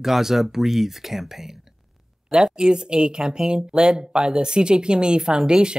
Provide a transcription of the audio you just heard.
Gaza Breathe campaign? That is a campaign led by the CJPME Foundation.